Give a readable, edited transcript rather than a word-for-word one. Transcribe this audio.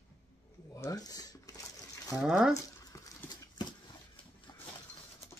What? Huh?